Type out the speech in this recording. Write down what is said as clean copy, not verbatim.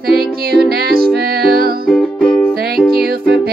Thank you, Nashville. Thank you for